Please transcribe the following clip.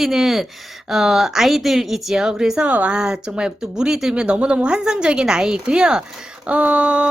아이들이지요. 그래서 아, 정말 또 물이 들면 너무너무 환상적인 아이고요.